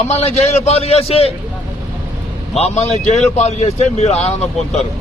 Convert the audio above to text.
మమ్మల్ని జైలు పాలు చేస్తే మీరు ఆనందం పొందుతారు.